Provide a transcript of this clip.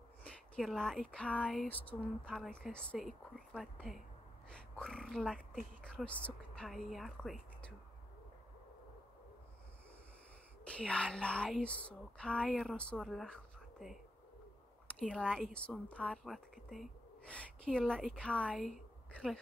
Kila ikai sun tarakase ikurlate. Kurlate krusuktai arktu. Kiala iso kai rosorlate. Ila isun taratkete. Kila ikai.